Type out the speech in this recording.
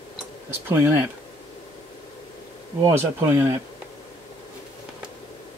That's pulling an amp. Why is that pulling an amp?